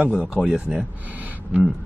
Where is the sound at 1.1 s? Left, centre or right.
Right.